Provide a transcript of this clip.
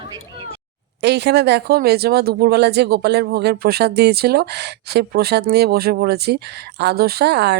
এইখানে দেখো মেজমা দুপুরবেলা যে গোপালের ভোগের প্রসাদ দিয়েছিল সেই প্রসাদ নিয়ে বসে পড়েছি, আদর্শা আর।